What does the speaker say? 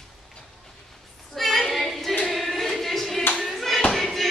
Squiddy doo, doo, doo, doo, squiddy.